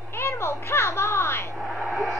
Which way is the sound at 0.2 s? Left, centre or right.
Left.